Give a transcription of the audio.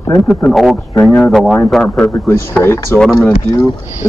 Since it's an old stringer, the lines aren't perfectly straight, so what I'm going to do is